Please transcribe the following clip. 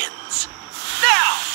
Now!